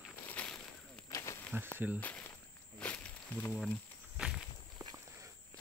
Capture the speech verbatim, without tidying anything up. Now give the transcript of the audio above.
Hasil buruan.